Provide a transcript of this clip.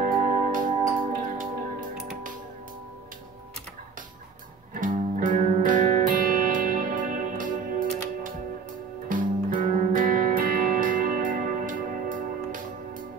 (no speech)